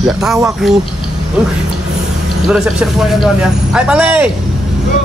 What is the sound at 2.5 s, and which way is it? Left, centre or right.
Speech, centre.